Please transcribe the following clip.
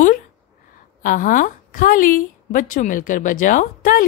आहा खाली, बच्चों मिलकर बजाओ ताली।